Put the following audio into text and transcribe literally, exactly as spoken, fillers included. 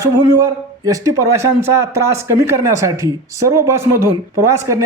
पार्श्वभूमीवर S T प्रवाशांचा त्रास कमी करण्यासाठी सर्व बसमधून प्रवास करण्या.